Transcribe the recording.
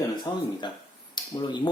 않은 상황입니다. 물론.